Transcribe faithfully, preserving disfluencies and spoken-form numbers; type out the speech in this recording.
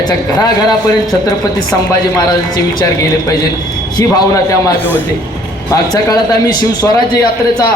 घराघरापर्यंत छत्रपती संभाजी महाराजांचे विचार गेले पाहिजेत, ही भावना त्यामागे होते. मागच्या काळात आम्ही शिवस्वराज्य यात्रेचा.